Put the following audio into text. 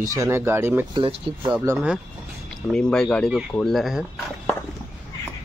है गाड़ी में क्लच की प्रॉब्लम है। हमीम भाई गाड़ी को खोल रहे हैं।